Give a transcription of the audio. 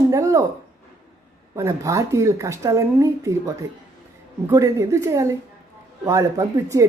నెలల్లో మన భారతీయుల కష్టాలన్నీ తీరిపోతాయి. ఇంకోటి ఏంటి, ఎందుకు చేయాలి? వాళ్ళు పంపించే.